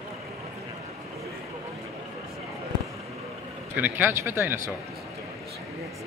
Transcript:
Going to catch the dinosaur.